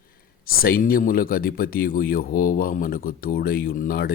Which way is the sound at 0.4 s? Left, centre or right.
Left.